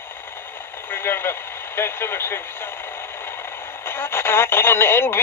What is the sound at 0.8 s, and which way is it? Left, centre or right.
Speech, left.